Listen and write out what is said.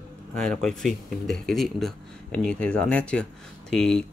Hay là quay phim thì mình để cái gì cũng được. Em nhìn thấy rõ nét chưa? Thì.